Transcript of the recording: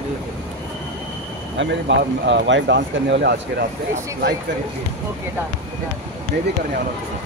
मैं मेरी wife dance करने वाले आज के रात पे, लाइक करिए please. Okay, done. मैं भी करने वाला हूँ।